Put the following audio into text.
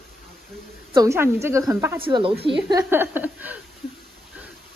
走一下你这个很霸气的楼梯。